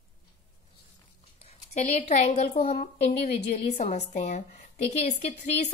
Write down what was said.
चलिए ट्रायंगल को हम इंडिविजुअली समझते हैं। देखिए इसके थ्री।